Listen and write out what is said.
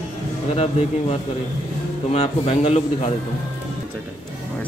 अगर आप देखें बात करें तो मैं आपको बैंगल लुक दिखा देता हूँ। सेट है।